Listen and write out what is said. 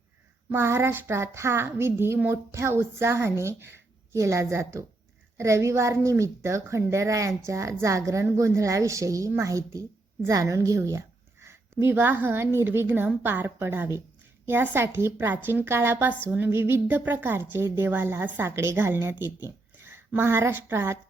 महाराष्ट्रात हा विधी मोठ्या उत्साहाने केला जातो. रविवार निमित्त खंडेरायांच्या जागरण गोंधळाविषयी माहिती जाणून घेऊया. विवाह निर्विघ्न पार पडावे यासाठी प्राचीन काळापासून विविध प्रकारचे देवाला साकडे घालण्यात येते. महाराष्ट्रात.